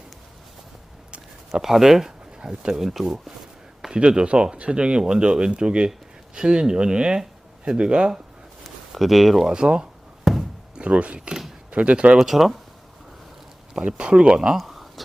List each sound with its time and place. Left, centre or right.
1.5 s speech: centre
3.9 s speech: right
8.6 s speech: centre
9.5 s speech: right
10.3 s a sound: centre
10.8 s speech: right
12.2 s speech: centre
13.7 s speech: right
14.6 s a sound: centre